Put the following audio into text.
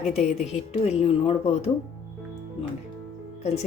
ಆಗಿದೆ ಇದು ಹಿಟ್ಟು. ಇಲ್ಲಿ ನೀವು ನೋಡ್ಬೋದು ನೋಡಿ.